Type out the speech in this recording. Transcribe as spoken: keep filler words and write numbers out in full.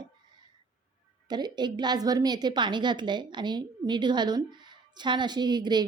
तर एक ग्लासभर मी येथे पाणी घातलं आहे आणि मीठ घालून छान अशी ही ग्रेव्ही.